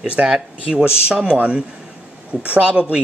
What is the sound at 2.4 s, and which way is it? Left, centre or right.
Speech, right.